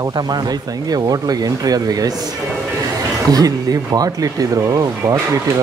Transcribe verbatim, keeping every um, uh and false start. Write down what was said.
ಊಟ ಮಾಡೋಣ ಗೈಸ್. ಹಂಗೆ ಹೋಟ್ಲಿಗೆ ಎಂಟ್ರಿ ಆದ್ವಿ ಗೈಸ್. ಇಲ್ಲಿ ಬಾಟ್ಲ್ ಇಟ್ಟಿದ್ರು, ಬಾಟ್ಲ್ ಇಟ್ಟಿರೋ.